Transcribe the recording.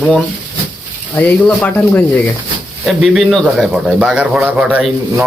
মন। আর এইগুলো পাঠান কোন জায়গায়? বিভিন্ন জায়গায় পাঠাই, বাঘারপাড়া পাঠাই।